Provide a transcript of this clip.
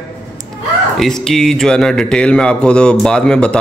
इसकी जो है ना डिटेल मैं आपको तो बाद में बता।